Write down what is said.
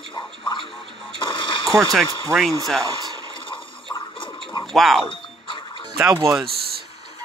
Cortex brains out. Wow. That was...